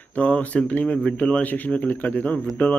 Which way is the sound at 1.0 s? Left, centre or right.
Left.